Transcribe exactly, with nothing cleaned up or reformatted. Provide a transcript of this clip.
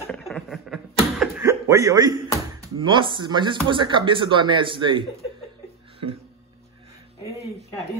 Oi, oi. Nossa, imagina se fosse a cabeça do Anésio isso daí. Ei, caiu.